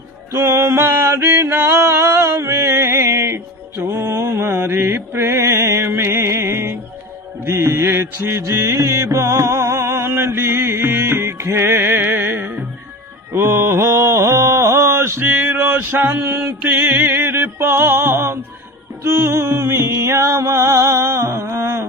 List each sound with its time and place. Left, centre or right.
0.3 s music: right
13.3 s mantra: right
15.5 s male singing: right
16.6 s music: right